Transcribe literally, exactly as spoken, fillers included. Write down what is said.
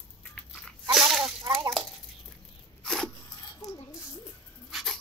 Sir मैं क्या करूँ, खड़ा हो जाऊँ।